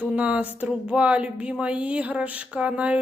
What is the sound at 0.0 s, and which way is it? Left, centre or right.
Speech, right.